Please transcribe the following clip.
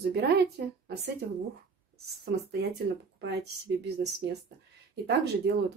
Забираете, а с этих двух самостоятельно покупаете себе бизнес-место. И также делают.